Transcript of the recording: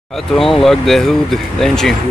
How to unlock the hood, the engine hood.